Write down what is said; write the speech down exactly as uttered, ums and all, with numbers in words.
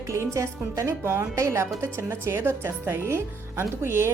Clean చేసుకుంటేనే బాగుంటాయి, లేకపోతే చిన్న చేదు వచ్చేస్తాయి. అందుకు ఏ.